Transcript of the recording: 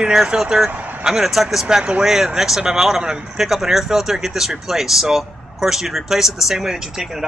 An air filter. I'm going to tuck this back away, and the next time I'm out, I'm going to pick up an air filter and get this replaced. So, of course, you'd replace it the same way that you've taken it